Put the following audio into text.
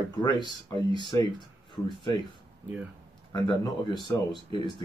Grace are ye saved through faith. Yeah. And that not of yourselves, it is the